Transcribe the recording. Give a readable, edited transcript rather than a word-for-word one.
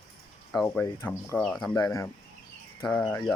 เอาไปทำก็ทำได้นะครับ ถ้าอยาก